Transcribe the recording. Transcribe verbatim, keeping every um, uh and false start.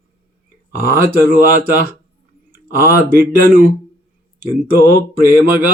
ఆ తరువాత ఆ బిడ్డను ఎంతో ప్రేమగా.